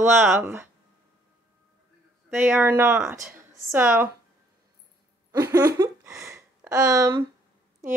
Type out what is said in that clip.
Love. They are not. So,